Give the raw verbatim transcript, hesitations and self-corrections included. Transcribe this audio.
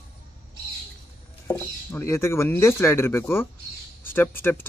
ನೋಡಿ, ಈ ರೀತಿಯಾಗಿ ಒಂದೇ ಸ್ಲೈಡ್ ಇರಬೇಕು. Step step.